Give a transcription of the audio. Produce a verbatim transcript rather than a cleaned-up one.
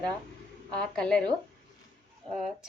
ఆ కలరు.